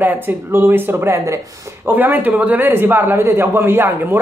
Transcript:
se lo dovessero prendere. Ovviamente, come potete vedere, si parla, vedete, Aubameyang,